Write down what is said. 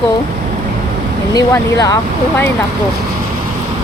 Ko. Iniwan nila ako. Ay nako.